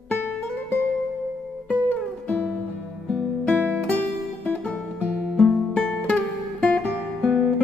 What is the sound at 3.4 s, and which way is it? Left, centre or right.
Music, left.